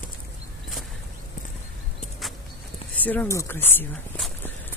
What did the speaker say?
Все равно красиво.